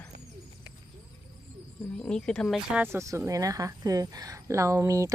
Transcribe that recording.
นี่คือธรรมชาติสุดๆเลยนะคะ คือเรามี